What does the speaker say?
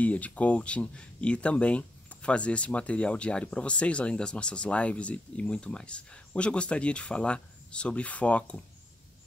De coaching e também fazer esse material diário para vocês, além das nossas lives e muito mais. Hoje eu gostaria de falar sobre foco.